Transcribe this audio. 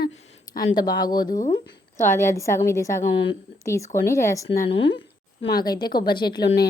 అంత బాగోదు. సో అది సగం ఇది సగం తీసుకొని చేస్తున్నాను. మాకైతే కొబ్బరి చెట్లు ఉన్నాయి.